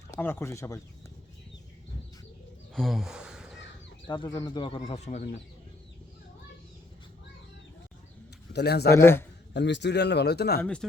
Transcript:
আমরা খুশি সবাই। তাদের জন্য দোয়া করবো সবসময় জন্য। তাহলে এখন মিস্ত্রি আনলে ভালো হতো না? আর মিস্ত্রি।